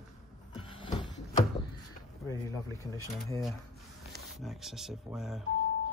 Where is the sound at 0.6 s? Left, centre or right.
Centre.